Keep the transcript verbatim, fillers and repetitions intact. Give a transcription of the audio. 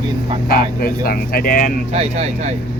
รินทร์ฝั่ง ครับ ใต้เยอะ คือฝั่งชายแดน ใช่ใช่ใช่